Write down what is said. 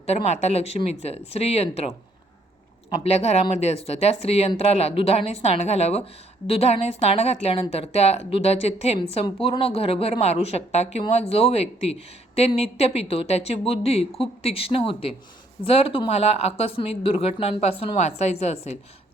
तर माता लक्ष्मीचं श्रीयंत्र आपल्या घरामध्ये असतं. त्या श्रीयंत्राला दुधाने स्नान घालावं. दुधाने स्नान घातल्यानंतर त्या दुधाचे थेंब संपूर्ण घरभर मारू शकता किंवा जो व्यक्ती ते नित्य पितो त्याची बुद्धी खूप तीक्ष्ण होते. जर तुम्हाला आकस्मिक दुर्घटनांपासून वाचायचं असेल.